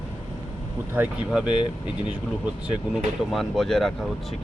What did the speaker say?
কোথায় কিভাবে এই জিনিসগুলো হচ্ছে, গুণগত মান বজায় রাখা হচ্ছে।